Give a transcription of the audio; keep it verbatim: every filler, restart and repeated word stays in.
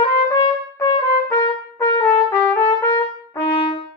(no speech)